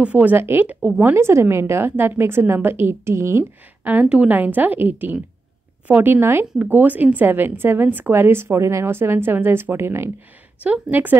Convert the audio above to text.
2 4s are 8, 1 is a remainder, that makes the number 18, and 2 nines are 18. 49 goes in 7. 7 square is 49, or 7 sevens is 49. So next